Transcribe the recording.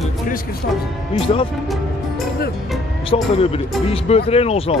Kris Kristofferson. Wie is dat? Is dat de rubber? Wie is Burt Reynolds dan?